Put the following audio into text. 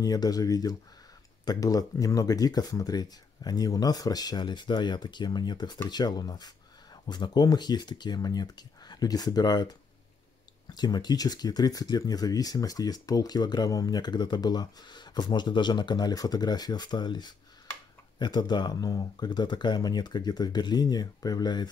Я даже видел. Так было немного дико смотреть. Они у нас вращались, да, я такие монеты встречал у нас. У знакомых есть такие монетки. Люди собирают тематические, 30 лет независимости, есть полкилограмма у меня когда-то была. Возможно, даже на канале фотографии остались. Это да, но когда такая монетка где-то в Берлине появляется,